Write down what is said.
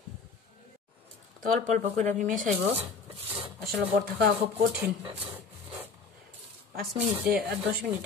তো অল্প অল্প করে আমি মেশাইব। আসলে ভর্তা খাওয়া খুব কঠিন, 5 মিনিটে আর 10 মিনিটে।